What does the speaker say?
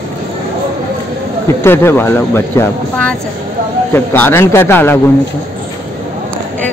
कितने थे बालक बच्चे आपके? 5। क्या कारण क्या था अलग होने का?